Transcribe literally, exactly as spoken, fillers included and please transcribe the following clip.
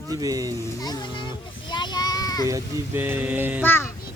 Jibin. Yun o. Kuya Jibin. Pa.